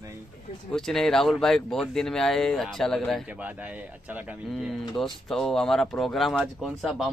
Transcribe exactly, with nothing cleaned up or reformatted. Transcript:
कुछ नहीं, राहुल भाई बहुत दिन में आए, अच्छा लग रहा है। के बाद आए, अच्छा लगा मिलके। हम्म, दोस्तों, हमारा प्रोग्राम आज कौन सा?